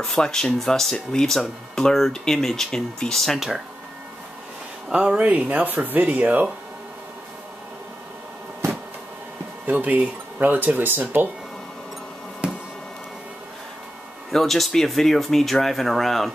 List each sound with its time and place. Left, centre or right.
0.0 s speech: centre
3.3 s speech: centre
4.8 s speech: centre
9.7 s speech: right
14.3 s speech: centre